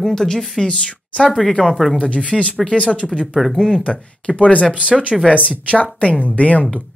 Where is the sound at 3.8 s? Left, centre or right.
Left.